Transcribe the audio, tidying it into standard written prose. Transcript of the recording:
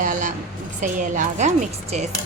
అలా మిక్స్ అయ్యేలాగా మిక్స్.